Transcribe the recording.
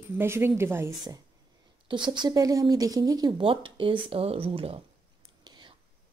Measuring device है। तो सबसे पहले हम ये देखेंगे कि what is a ruler.